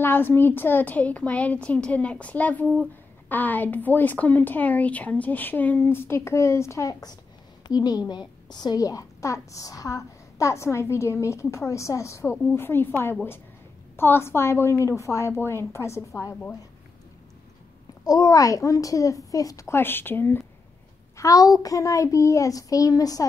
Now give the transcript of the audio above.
Allows me to take my editing to the next level, add voice commentary, transitions, stickers, text, you name it. So yeah, that's my video making process for all three Fireboys. Past Fireboy, middle Fireboy, and present Fireboy. Alright, on to the fifth question. How can I be as famous